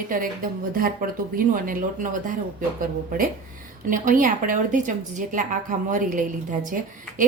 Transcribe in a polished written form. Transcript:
Better એકદમ વધારે પડતું ભીનું અને લોટનો વધારે ઉપયોગ કરવો પડે. અને અહીંયા આપણે અડધી ચમચી જેટલા આખા મરી લઈ લીધા છે.